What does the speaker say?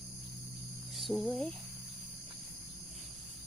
สวย